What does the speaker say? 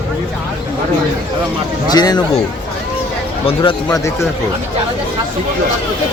জেনে নেবো। বন্ধুরা, তোমরা দেখতে থাকো।